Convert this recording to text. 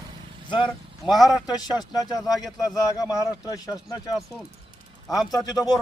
जर महाराष्ट्र शासनाच्या जागेतला जागा महाराष्ट्र शासनाच्या असून आमचा तिथं बोर.